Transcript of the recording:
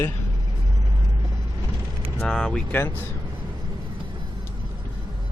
Na weekend.